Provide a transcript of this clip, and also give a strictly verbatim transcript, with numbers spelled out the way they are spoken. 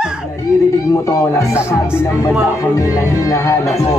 Naririnig mo to, nasa kabilang banda kami na hinahanap mo.